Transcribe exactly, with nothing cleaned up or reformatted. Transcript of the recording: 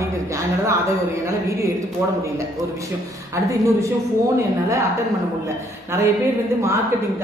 இருக்கேன். அதனால தான் அதை ஒரு என்னால் வீடியோ எடுத்து போட முடியல ஒரு விஷயம். அடுத்து இன்னொரு விஷயம், ஃபோன் என்னால் அட்டன் பண்ண முடியல. நிறைய பேர் வந்து மார்க்கெட்டிங்.